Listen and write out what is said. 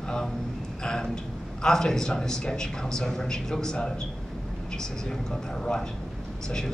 And after he's done his sketch, she comes over and she looks at it. And she says, "You haven't got that right." So she